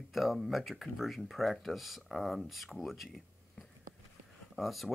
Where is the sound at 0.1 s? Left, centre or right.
Centre.